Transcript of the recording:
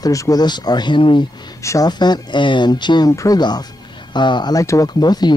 Authors with us are Henry Chalfant and Jim Prigoff. I'd like to welcome both of you.